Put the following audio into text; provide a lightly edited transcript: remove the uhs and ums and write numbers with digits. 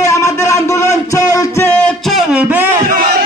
আমাদের আন্দোলন চলছে, চলবে।